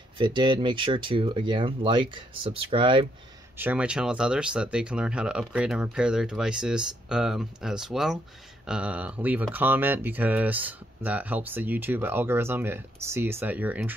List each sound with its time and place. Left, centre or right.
0.2 s speech: centre
3.5 s speech: centre